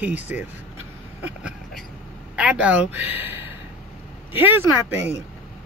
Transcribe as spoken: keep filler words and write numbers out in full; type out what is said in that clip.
Adhesive. I know. Here's my thing.